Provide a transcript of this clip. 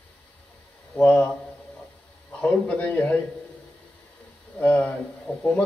Waa hawl badan yahay xukuumad.